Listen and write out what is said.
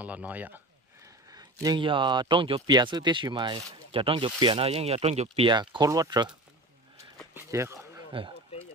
Là nói ạ. Nhưng giờ trong chỗ bìa sư tiết gì mà giờ trong chỗ bìa nó nhưng giờ trong chỗ bìa khô lúa rồi. Chết.